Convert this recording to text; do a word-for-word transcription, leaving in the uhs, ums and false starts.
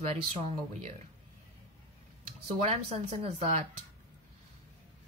Very strong over here. So what I'm sensing is that